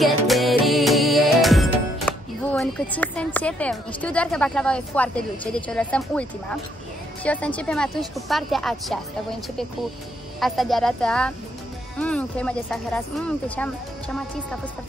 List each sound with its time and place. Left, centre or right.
0.0 s music: centre
7.2 s speech: centre
10.4 s speech: centre